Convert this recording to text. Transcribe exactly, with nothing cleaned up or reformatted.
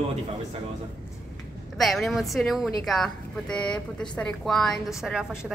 Ti fa questa cosa? Beh, è un'emozione unica, poter, poter stare qua, indossare la fascia da